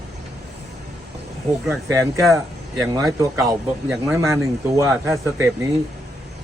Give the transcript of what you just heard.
หกหลักแสนก็อย่างน้อยตัวเก่าอย่างน้อยมาหนึ่งตัว ถ้า step นี้